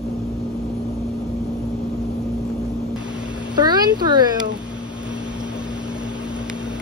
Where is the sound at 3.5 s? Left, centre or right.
Centre.